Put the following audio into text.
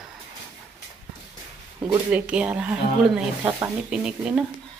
गुड़ लेके आ रहा है, गुड़ नहीं था पानी पीने के लिए ना।